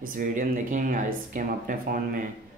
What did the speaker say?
इस वीडियो में देखेंगे गाइस कि हम अपने फ़ोन में।